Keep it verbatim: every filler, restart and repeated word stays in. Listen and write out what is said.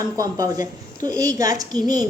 কম পাওয়া যায়। তো এই গাছ কিনে।